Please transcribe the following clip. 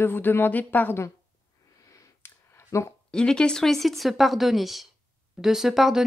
Vous demander pardon. Donc, il est question ici de se pardonner. De se pardonner.